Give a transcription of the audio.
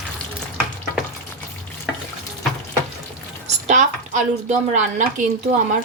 Stuffed আলুর দম রান্না কিন্তু আমার।